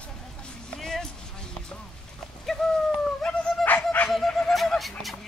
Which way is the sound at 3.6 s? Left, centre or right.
Left.